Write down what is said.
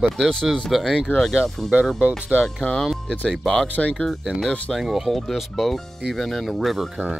But this is the anchor I got from betterboats.com. It's a box anchor, and this thing will hold this boat even in the river current.